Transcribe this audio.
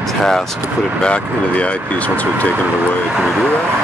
Task to put it back into the eyepiece once we've taken it away. Can we do that?